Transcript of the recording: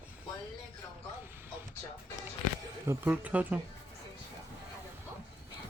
원래 그런 건 없죠. 불 켜줘.